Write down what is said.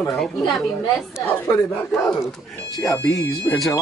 You got me messed up. I'll put it back up. She got bees. You better chill.